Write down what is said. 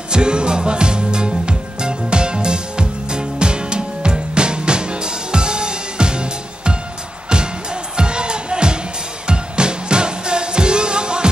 Two of us. Let's celebrate. Just the two of us.